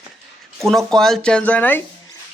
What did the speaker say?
কোনো coil change হয় নাই।